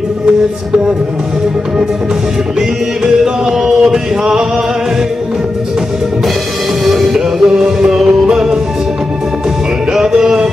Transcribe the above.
It's better you leave it all behind. Another moment, another.